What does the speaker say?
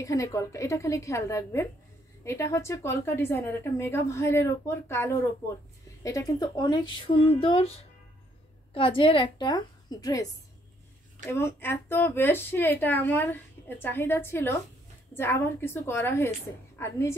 এখানে কলকা, এটা খালি খেয়াল রাখবেন। এটা হচ্ছে কলকা ডিজাইনের, এটা মেগা ভয়েলের ওপর, কালোর ওপর। এটা কিন্তু অনেক সুন্দর কাজের একটা ড্রেস এবং এত বেশি এটা আমার চাহিদা ছিল যে আবার কিছু করা হয়েছে। আর নিজে।